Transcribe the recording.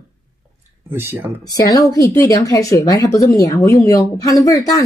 又咸了。咸了，我可以兑凉开水，完还不这么黏糊，用不用？我怕那味儿淡。